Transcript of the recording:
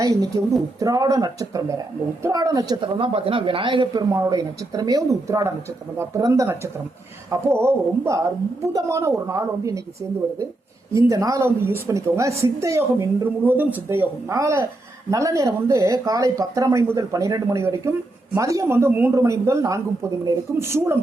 இன்னைக்கு வந்து உத்திராட நட்சத்திரம் வேற. இந்த உத்திராட நட்சத்திரம் தான் பார்த்தீங்கன்னா விநாயகர் பெருமானுடைய நட்சத்திரமே வந்து உத்திராட நட்சத்திரம் தான், பிறந்த நட்சத்திரம். அப்போ ரொம்ப அற்புதமான ஒரு நாள் வந்து இன்னைக்கு சேர்ந்து வருது. இந்த நாளை வந்து யூஸ் பண்ணிக்கோங்க. சித்தயோகம் இன்று முழுவதும் சித்தயோகம். நாளை நல்ல நேரம் வந்து காலை 10:30 மணி முதல் 12 மணி வரைக்கும், மதியம் வந்து 3 மணி முதல் 4:30 மணி வரைக்கும். சூலம்.